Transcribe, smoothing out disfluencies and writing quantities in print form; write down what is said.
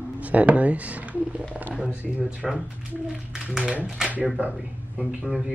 Is that nice? Yeah. Want to see who it's from? Yeah. Dear Bubby, thinking of you.